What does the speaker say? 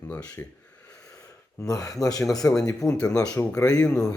наші населені пункти, нашу Україну.